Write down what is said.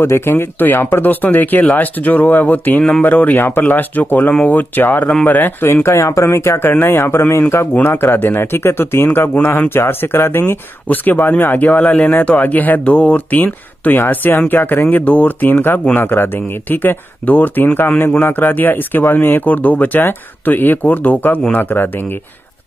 देखेंगे तो यहाँ पर दोस्तों देखिए लास्ट जो रो है वो 3 नंबर है और यहाँ पर लास्ट जो कॉलम है वो 4 नंबर है। तो इनका यहाँ पर हमें क्या करना है, यहाँ पर हमें इनका गुणा करा देना है, ठीक है। तो 3 का गुणा हम 4 से करा देंगे। उसके बाद में आगे वाला लेना है तो आगे है 2 और 3, तो यहाँ से हम क्या करेंगे 2 और 3 का गुणा करा देंगे, ठीक है। 2 और 3 का हमने गुणा करा दिया। इसके बाद में 1 और 2 बचा है तो 1 और 2 का गुणा करा देंगे।